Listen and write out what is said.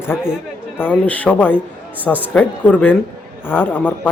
থাকে তাহলে সবাই সাবস্ক্রাইব করবেন আর আমার।